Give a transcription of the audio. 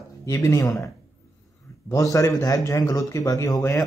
ये भी नहीं होना है। बहुत सारे विधायक जो हैं गहलोत के बागी हो गए हैं।